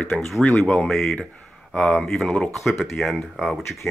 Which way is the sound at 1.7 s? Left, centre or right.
Left.